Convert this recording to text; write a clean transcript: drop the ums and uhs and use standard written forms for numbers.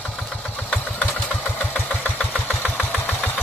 (no speech)